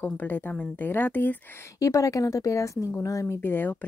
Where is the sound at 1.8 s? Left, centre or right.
Left.